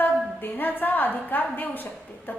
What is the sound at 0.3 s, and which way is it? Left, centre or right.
A woman's voice, left.